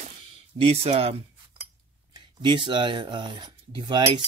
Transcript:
This device.